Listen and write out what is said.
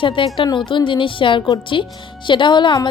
সাথে একটা নতুন জিনিস শেয়ার করছি, সেটা হলো।